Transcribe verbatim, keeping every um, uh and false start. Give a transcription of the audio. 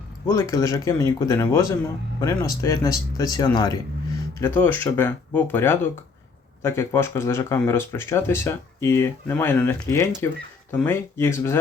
Вулики лежаки ми нікуди не возимо, вони в нас стоять на стаціонарі. Для того, щоб був порядок, так як важко з лежаками розпрощатися і немає на них клієнтів, то ми їх.